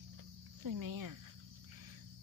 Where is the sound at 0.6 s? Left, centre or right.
Right.